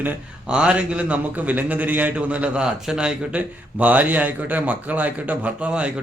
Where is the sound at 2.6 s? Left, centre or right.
Centre.